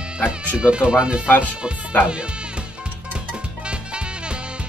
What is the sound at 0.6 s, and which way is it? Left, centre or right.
Speech, right.